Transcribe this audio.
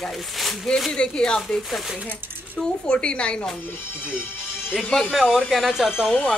Guys ये भी देखिए, आप देख सकते हैं 249 ओनली। जी एक बात मैं और कहना चाहता हूँ।